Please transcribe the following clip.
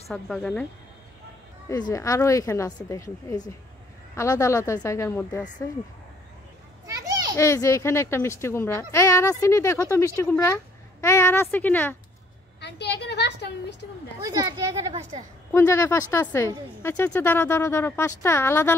ছাদ বাগানে। এই যে আরও এখানে আছে দেখেন, এই যে আলাদা আলাদা জায়গার মধ্যে আছে। এই যে এখানে একটা মিষ্টি কুমড়া। এই আর আসেনি দেখো তো মিষ্টি কুমড়া, এই আর আছে কিনা? আন্টি এখানে পাঁচটা মিষ্টি কুমড়া। ওই যে এখানে পাঁচটা। কোন জায়গায় পাঁচটা আছে? আচ্ছা আচ্ছা, দাঁড়াও দাঁড়াও দাঁড়াও, পাঁচটা আলাদা।